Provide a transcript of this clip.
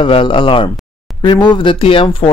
Level alarm. Remove the TM4